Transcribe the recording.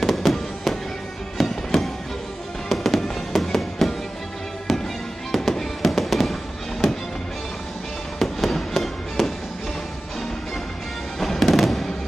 (no speech)